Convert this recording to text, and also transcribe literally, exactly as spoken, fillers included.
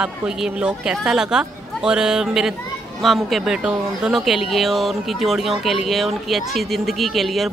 आपको ये व्लॉग कैसा लगा और मेरे मामू के बेटों दोनों के लिए और उनकी जोड़ियों के लिए, उनकी अच्छी ज़िंदगी के लिए। और।